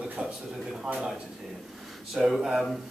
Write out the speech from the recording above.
The cuts that have been highlighted here. So.